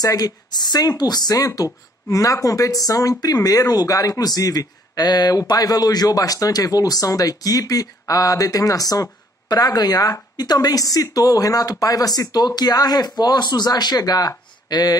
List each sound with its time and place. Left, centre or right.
0.0 s speech: left
5.5 s speech: left
13.2 s speech: left